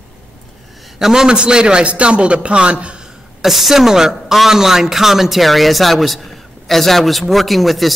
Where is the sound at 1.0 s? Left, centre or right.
Centre.